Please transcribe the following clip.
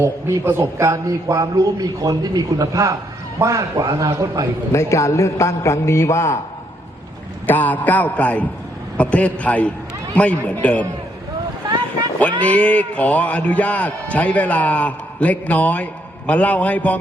6มีประสบการณ์มีความรู้มีคนที่มีคุณภาพมากกว่าอนาคตใหม่ ในการเลือกตั้งครั้งนี้ว่า กาก้าวไกลประเทศไทยไม่เหมือนเดิม วันนี้ขออนุญาตใช้เวลาเล็กน้อยมาเล่าให้พ่อ